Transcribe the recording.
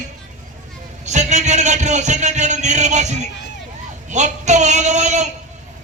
Secretariat కట్టిన secretariat నీరు పాసింది. మొత్తం ఆగమాగం.